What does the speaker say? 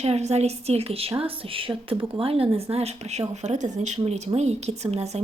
В залі стільки часу, що ти буквально не знаєш, про що говорити з іншими людьми, які цим не займаються.